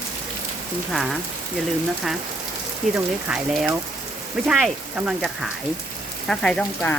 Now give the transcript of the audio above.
คุณขาอย่าลืมนะคะ ที่ตรงนี้ขายแล้ว ไม่ใช่กำลังจะขาย ถ้าใครต้องการ